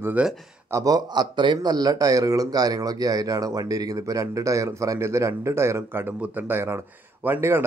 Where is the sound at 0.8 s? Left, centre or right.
Right.